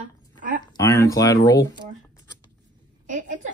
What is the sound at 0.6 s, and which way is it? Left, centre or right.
Speech, centre.